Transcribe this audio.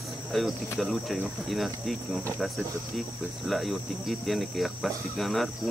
Ayotik ta lucha yu'un jk'inaltik, yu'un jcasetatik, pues la' ayotike, tiene que ya jpastik ganar.